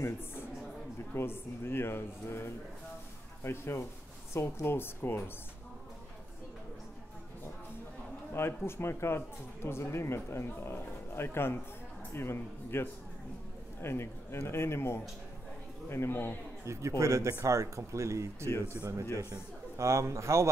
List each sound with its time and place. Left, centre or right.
0.0 s a sound: left
1.1 s speech: left
8.3 s speech: left
16.6 s speech: right